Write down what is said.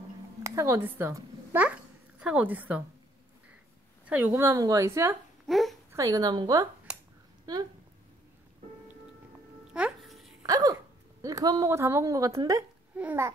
사과 어딨어? 뭐? 사과 어딨어? 사과 요거 남은 거야, 이수야? 응? 사과 이거 남은 거야? 응? 응? 아이고! 이제 그만 먹어. 다 먹은 거 같은데? 뭐?